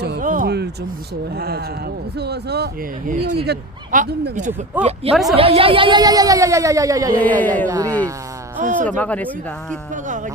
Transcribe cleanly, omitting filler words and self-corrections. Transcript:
공을 좀 무서워해가지고. 무서워서 예, 공이 오니까 아, 눕는 거야. 이쪽. 말했어요. 야야야야야야야야야야야야야야야야. 예, 우리 선수가 막아냈습니다. 골키퍼가.